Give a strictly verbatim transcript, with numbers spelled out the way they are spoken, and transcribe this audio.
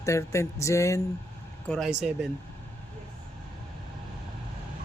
thirteenth Gen Core i seven.